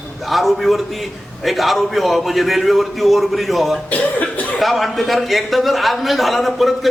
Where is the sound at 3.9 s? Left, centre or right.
Left.